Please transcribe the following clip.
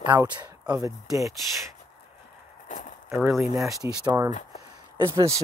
Out of a ditch. A really nasty storm. It's been